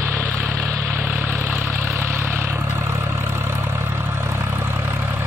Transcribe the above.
(no speech)